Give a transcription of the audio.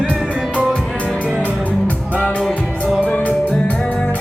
Po niebie, maluje wzory.